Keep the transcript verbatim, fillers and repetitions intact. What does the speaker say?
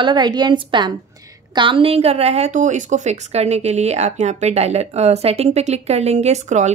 Caller I D and spam काम नहीं कर रहा है तो इसको फिक्स करने के लिए आप यहाँ पे डायलर सेटिंग पे क्लिक कर लेंगे, स्क्रॉल।